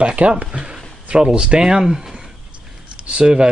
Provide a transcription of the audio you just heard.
Back up, throttles down, servo.